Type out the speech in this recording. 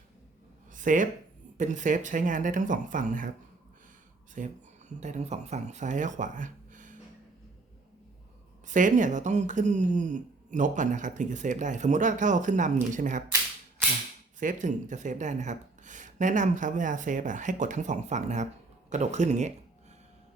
Safe เป็น safe ใช้งานได้ทั้งสองฝั่งนะครับ Safe ได้ทั้งสองฝั่งซ้ายและขวา Safe เนี่ยเราต้องขึ้นนกก่อนนะครับ ถึงจะ safe ได้ สมมติว่าถ้าเราขึ้นดำอย่างนี้ใช่ไหมครับ safe ถึงจะ safe ได้นะครับ แนะนำครับเวลา safe อ่ะให้กดทั้งสองฝั่งนะครับ กระดกขึ้นอย่างนี้